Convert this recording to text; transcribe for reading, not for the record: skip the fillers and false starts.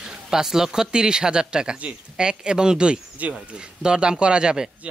5,30,000 টাকা। জি। 1 এবং 2। জি ভাই, জি। দরদাম করা যাবে। জি।